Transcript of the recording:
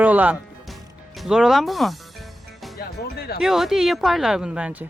Olan. Zor olan bu mu? Ya zor değil aslında. Yo, değil, yaparlar bunu bence.